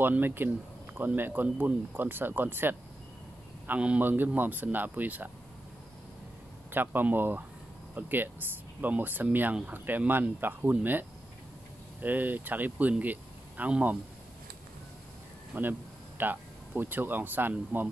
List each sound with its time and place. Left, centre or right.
0.0 s speech: right
6.7 s speech: right
15.5 s speech: right